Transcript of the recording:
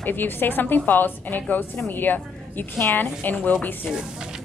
If you say something false and it goes to the media, you can and will be sued.